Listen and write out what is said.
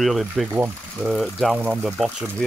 Really big one down on the bottom here.